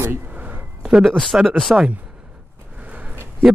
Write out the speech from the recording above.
They look the same. Yeah,